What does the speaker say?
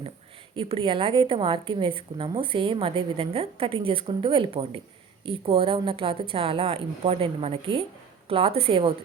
ఇప్పుడు ఎలాగైతే marking వేసుకున్నామో same అదే విధంగా కటింగ్ చేసుకుంటూ వెళ్ళిపోండి. ఈ కూర ఉన్న క్లాత్ చాలా ఇంపార్టెంట్ మనకి, క్లాత్ సేవ్ అవుతుంది.